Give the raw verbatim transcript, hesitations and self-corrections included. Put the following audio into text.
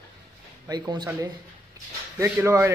भाई कौन सा ले? भैया किलो का।